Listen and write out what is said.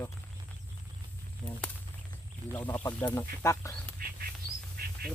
Yan. Hindi lang ako nakapagdala ng itak. Pero